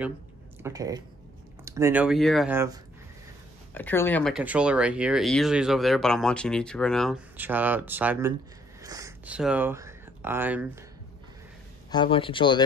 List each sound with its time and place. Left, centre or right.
0.6 s speech: centre
3.7 s speech: centre
11.9 s speech: centre